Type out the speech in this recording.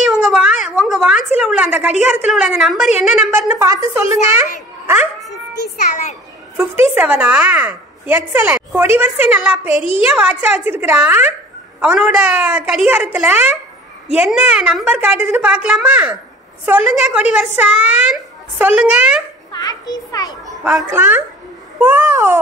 உங்க வாட்சில் உள்ள அந்த கடிகாரத்துல உள்ள அந்த நம்பர் என்ன நம்பர்னு பார்த்து சொல்லுங்க. 57. 57ஆ? எக்ஸலன்ட். கொடிவரிசை நல்லா பெரிய வாட்சா வச்சிருக்கிறான். அவனோட கடிகாரத்துல என்ன நம்பர் காட்டுதுன்னு பார்க்கலாமா? சொல்லுங்க கொடிவர்ஷன், சொல்லுங்க. 45. பார்க்கலாம். ஓ.